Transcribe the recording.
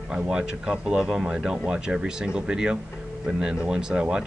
I watch a couple of them. I don't watch every single video, and then the ones that I watch,